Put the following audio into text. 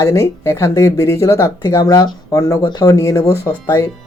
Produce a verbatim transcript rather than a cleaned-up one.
নেই, এখান থেকে বেরিয়ে চলো, তার থেকে আমরা অন্য কোথাও নিয়ে নেবো সস্তায়।